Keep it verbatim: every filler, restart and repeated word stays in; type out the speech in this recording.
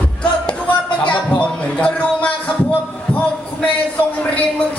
ก็คือว่าบางอย่างผมก็รู้มาครับเพราะว่าพ่อคุณแม่ส่งเรียนเมือง